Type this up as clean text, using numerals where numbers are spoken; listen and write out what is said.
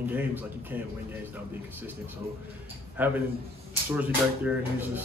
Games, like you can't win games without being consistent. So having Sorsby back there, he's just